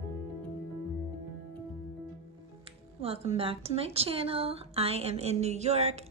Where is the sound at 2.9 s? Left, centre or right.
Centre.